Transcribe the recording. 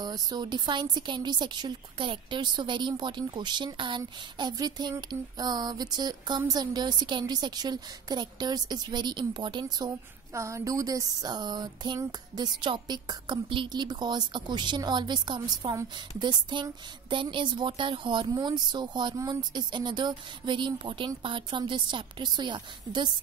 So define secondary sexual characters. So very important question, and everything which comes under secondary sexual characters is very important. So do this thing, this topic completely, because a question always comes from this thing. Then is what are hormones. So hormones is another very important part from this chapter. So yeah, this